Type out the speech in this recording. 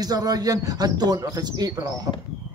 These are yin. I don't know if it's April.